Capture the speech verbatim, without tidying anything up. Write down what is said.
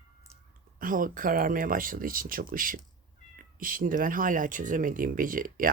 Hava kararmaya başladığı için çok ışık işinde ben hala çözemediğim bece ya.